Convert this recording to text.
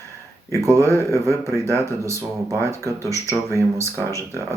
І коли ви прийдете до свого батька, то що ви йому скажете? А